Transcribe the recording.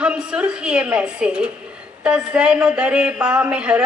हम सुर्खिए में से तज़ैन दरे बाम।